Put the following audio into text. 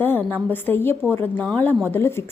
நம்ம செய்ய போகிறதுனால முதல்ல ஃபிக்ஸ்.